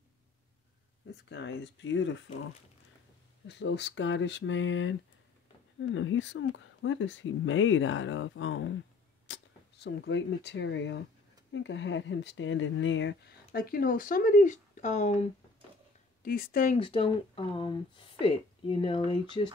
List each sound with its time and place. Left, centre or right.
1.3 s speech: left
3.4 s speech: left; by 19.5 s centre